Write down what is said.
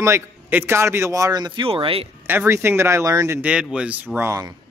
I'm like, it's got to be the water and the fuel, right? Everything that I learned and did was wrong.